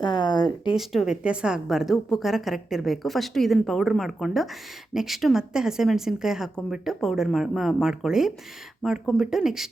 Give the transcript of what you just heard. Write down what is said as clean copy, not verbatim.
Taste ವ್ಯತ್ಯಾಸ ಆಗಬಾರ್ದು, ಉಪ್ಪು ಖಾರ ಕರೆಕ್ಟ್ ಇರಬೇಕು. ಫಸ್ಟು ಇದನ್ನು ಪೌಡ್ರ್ ಮಾಡಿಕೊಂಡು ನೆಕ್ಸ್ಟು ಮತ್ತೆ ಹಸಿಮೆಣ್ಸಿನ್ಕಾಯಿ ಹಾಕ್ಕೊಂಬಿಟ್ಟು ಪೌಡರ್ ಮಾಡ್ಕೊಳ್ಳಿ. ಮಾಡ್ಕೊಂಬಿಟ್ಟು ನೆಕ್ಸ್ಟ್.